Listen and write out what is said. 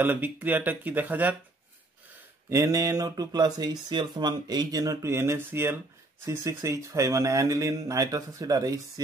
তাহলে বিক্রিয়াটা কি দেখা যাক। NaNO2 plus HCl সমান HNO2 NaCl C6H5 মানে aniline, nitrous acid আর HCl।